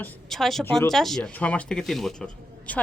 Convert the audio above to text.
650। 6 মাস থেকে 3 বছর।